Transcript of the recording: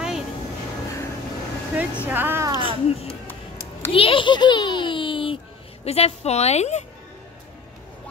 Good job. Yay! Was that fun?